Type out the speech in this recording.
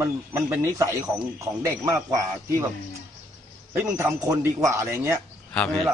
มันเป็นนิสัยของเด็กมากกว่าที่แบบ เฮ้ยมึงทำคนดีกว่าอะไรเงี้ย ครับพี่